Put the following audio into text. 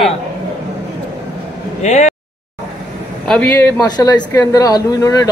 अब ये माशाल्लाह इसके अंदर आलू इन्होंने।